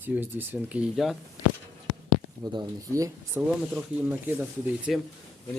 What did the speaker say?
Ці ось дві свинки їдять. Вода в них є. Соломи трохи їм накидав туди і цим. Вони.